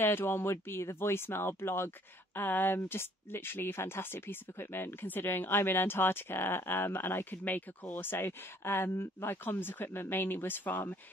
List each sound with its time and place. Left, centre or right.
0.0 s speech: left